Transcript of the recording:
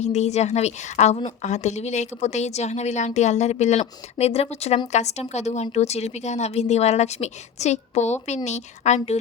జాహ్నవి. అవును, ఆ తెలివి లేకపోతే జాహ్నవి లాంటి అల్లరి పిల్లలు నిద్రపుచ్చడం కష్టం కదూ అంటూ చిలిపిగా నవ్వింది వరలక్ష్మి. చి పో పిన్ని అంటూ.